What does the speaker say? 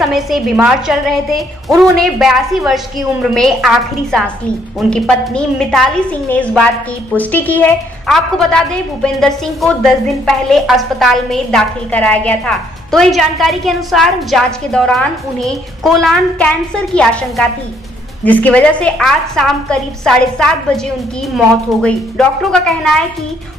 समय से बीमार चल रहे थे। उन्होंने 82 वर्ष की उम्र में आखिरी सांस ली। उनकी पत्नी मिताली सिंह ने इस बात की पुष्टि की है। आपको बता दें, भूपेंद्र सिंह को 10 दिन पहले अस्पताल में दाखिल कराया गया था। तो वही जानकारी के अनुसार जांच के दौरान उन्हें कोलन कैंसर की आशंका थी, जिसकी वजह से आज शाम करीब 7:30 बजे उनकी मौत हो गई। डॉक्टरों का कहना है कि